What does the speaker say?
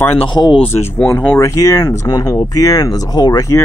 Find the holes. There's one hole right here, and there's one hole up here, and there's a hole right here.